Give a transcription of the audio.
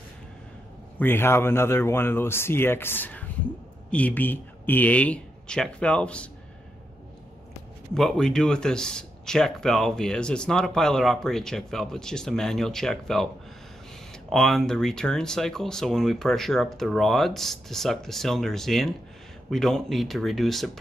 We have another one of those CXEA check valves. What we do with this check valve is, it's not a pilot operated check valve, it's just a manual check valve. On the return cycle, so when we pressure up the rods to suck the cylinders in, we don't need to reduce the